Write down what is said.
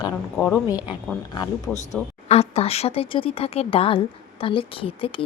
কারণ গরমে এখন আলু পোস্ত আর তার সাথে যদি থাকে ডাল, তাহলে খেতে কি।